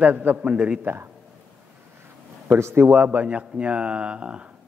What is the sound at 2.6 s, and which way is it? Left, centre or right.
Speech, right.